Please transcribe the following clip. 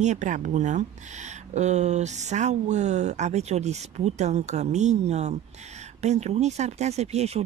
E prea bună sau aveți o dispută în cămin. Pentru unii s-ar putea să fie și o